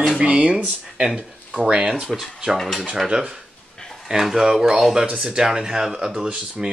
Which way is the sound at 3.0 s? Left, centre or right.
Centre.